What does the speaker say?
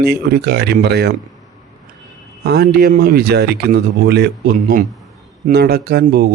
ഒരു കാര്യം പറയാം, ആൻറ്റിയമ്മ വിചാരിക്കുന്നത് പോലെ ഒന്നും നടക്കാൻ പോകു.